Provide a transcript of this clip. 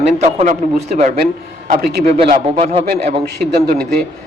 তখন আপনি বুঝতে পারবেন আপনি কীভাবে লাভবান হবেন এবং সিদ্ধান্ত নিতে।